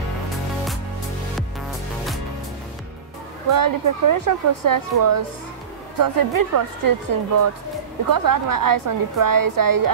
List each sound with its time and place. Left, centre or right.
3.5 s a woman's voice: right